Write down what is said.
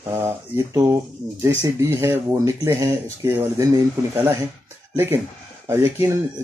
ये तो जैसे डी है वो निकले हैं, उसके वालिदैन ने इनको निकाला है, लेकिन यकीनन।